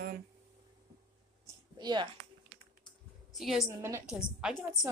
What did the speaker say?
But yeah. See you guys in a minute, because I got some.